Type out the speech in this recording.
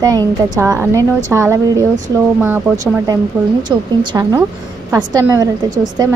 ఇంకా నేను చాలా వీడియోస్లో మా పోచమ్మ టెంపుల్ని చూపించాను. ఫస్ట్ టైం ఎవరైతే చూస్తే.